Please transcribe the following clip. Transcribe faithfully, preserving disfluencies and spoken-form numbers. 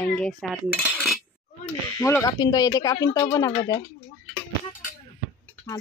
आएंगे साथ में। Ngolok apin do yede ka apin to bona bade.